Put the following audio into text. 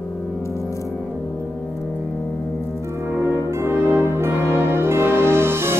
(no speech)